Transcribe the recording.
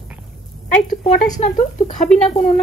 I তুই পটাস না তো, তুই খাবি না কোনো না।